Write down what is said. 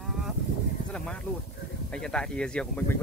Rất là mát luôn. Đấy, hiện tại thì giềng của mình.